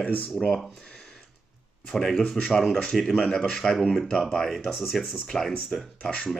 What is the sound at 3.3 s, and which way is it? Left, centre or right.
Mantra, centre.